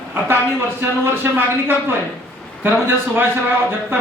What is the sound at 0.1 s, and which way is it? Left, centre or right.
A man's voice, right.